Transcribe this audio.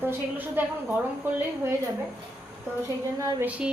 তো সেগুলো শুধু এখন গরম করলেই হয়ে যাবে, তো সেই জন্য আর বেশি।